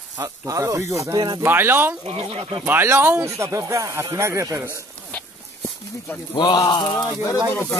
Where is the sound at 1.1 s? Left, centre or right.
Right.